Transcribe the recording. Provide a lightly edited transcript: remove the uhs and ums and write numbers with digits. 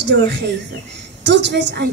Doorgeven, tot we het aan.